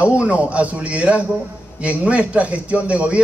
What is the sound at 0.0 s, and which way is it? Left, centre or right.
A man's voice, centre.